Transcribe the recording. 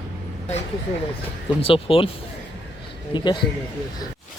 Thank you so much. तुमचा phone, ठीक आहे.